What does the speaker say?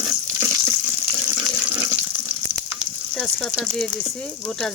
তেজপাতা দিয়ে দিছি, গোটা।